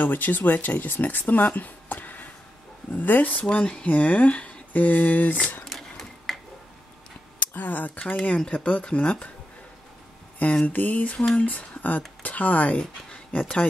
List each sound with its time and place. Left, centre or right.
0.0 s speech: left
3.4 s speech: left
5.7 s sewing machine: centre
7.3 s speech: left
10.6 s speech: left